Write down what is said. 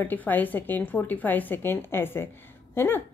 35 second, 45 second ऐसे, है ना।